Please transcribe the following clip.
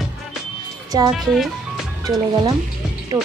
চা খেয়ে চলে গেলাম।